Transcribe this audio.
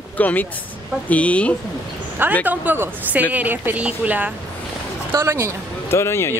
Cómics y... Ahora todo un poco, series, películas, todo lo ñoño. Todo lo ñoño.